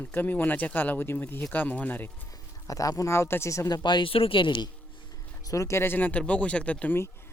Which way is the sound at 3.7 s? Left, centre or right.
Left.